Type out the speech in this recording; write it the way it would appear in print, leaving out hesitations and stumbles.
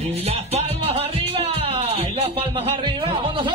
Y las palmas arriba, y las palmas arriba. Vámonos.